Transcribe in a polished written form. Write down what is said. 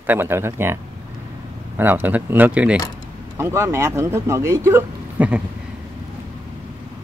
Tới mình thưởng thức nha. Bắt đầu thưởng thức nước trước đi. Không có, mẹ thưởng thức nồi gí trước.